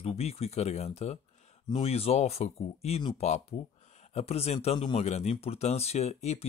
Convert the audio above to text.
Do bico e garganta, no esófago e no papo, apresentando uma grande importância.